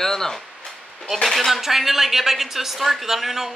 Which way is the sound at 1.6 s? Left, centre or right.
Centre.